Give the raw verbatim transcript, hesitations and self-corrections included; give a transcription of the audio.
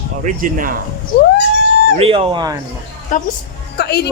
Original. Real one. Tapos, kainin.